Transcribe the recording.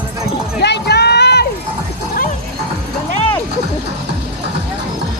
Jai Jai! Galing!